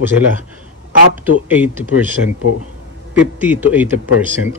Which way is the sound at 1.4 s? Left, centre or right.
Centre.